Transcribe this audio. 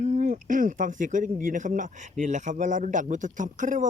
ฟังเสียงก็ยังดีนะครับเนาะ นี่แหละครับ เวลาดูดักดูจะทำเขาเรียกว่า